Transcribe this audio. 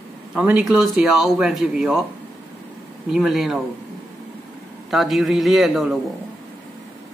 Normally close တွေက open ဖြစ်ပြီးတော့မီးမလင်းတော့ဘူး။ဒါဒီ relay ရဲ့အလုပ်လုပ်ပေါ့။